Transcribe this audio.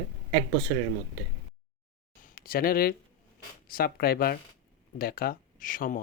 এক বছরের মধ্যে। চ্যানেলের সাবস্ক্রাইবার দেখা সময়।